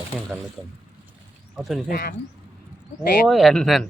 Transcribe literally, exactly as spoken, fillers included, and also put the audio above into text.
เที่ยงกันเลยตอน เอาตัวนี้สิ สาม โอ้ยอันนั้น